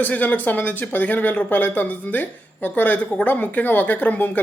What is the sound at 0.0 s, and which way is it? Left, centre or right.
A woman's voice, left.